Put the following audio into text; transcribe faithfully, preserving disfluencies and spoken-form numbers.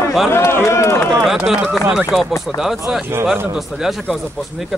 Partner firmu, agregatora takozvanog kao poslodavca i partner dostavljača kao zaposlenika.